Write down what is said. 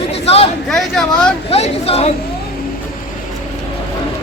కిసాన్, జై జవాన్, జై కిసాన్.